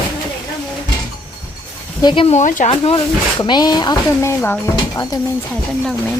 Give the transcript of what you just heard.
Giờ cái múa cho nó của mẹ ở tôi mẹ bảo rồi ở tôi mẹ xài bên đồng mẹ.